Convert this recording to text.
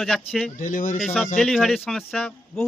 যাচ্ছে, এইসব ডেলিভারির সমস্যা বহু।